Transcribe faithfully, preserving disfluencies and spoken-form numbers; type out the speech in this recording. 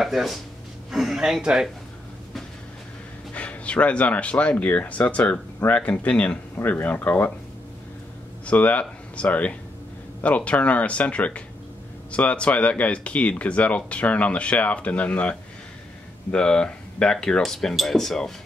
Got this. Hang tight. This rides on our slide gear, so that's our rack and pinion, whatever you want to call it. So that, sorry, that'll turn our eccentric. So that's why that guy's keyed, because that'll turn on the shaft and then the, the back gear will spin by itself.